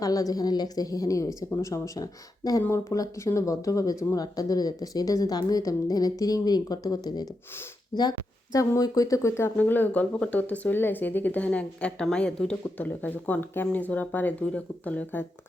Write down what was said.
আল্লাহ যেখানে লেখছে সেখানেই হয়েছে, কোনো সমস্যা না। দেখেন মোর পোলা কি সুন্দর ভদ্রভাবে মোর আটটা ধরে যেতেছে। এটা যদি আমি হইতাম দেখেন তিরিং বিরিং করতে করতে যেত। যাক যাক, মুই কইতে কইতে আপনাগুলো গল্প করতে করতে চলে আসে। এদিকে দেখেন একটা মাইয়া দুইটা কুত্তা লয়ে খাইছে, কন কেমনি জোড়া পারে দুইটা কুত্তা লয়ে।